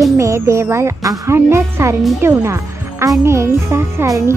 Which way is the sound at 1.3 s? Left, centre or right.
Right.